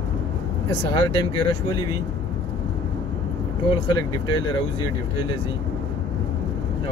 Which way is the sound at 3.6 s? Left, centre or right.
Left.